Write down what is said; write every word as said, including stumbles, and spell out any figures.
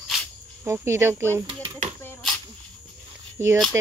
Okidoki. Yo te espero. Yo te.